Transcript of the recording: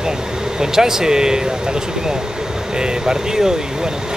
Con chance hasta los últimos partidos y bueno.